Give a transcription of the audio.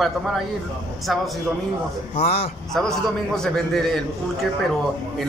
Para tomar ahí sábados y domingos. Ah. Sábados y domingos se vende el pulque, pero en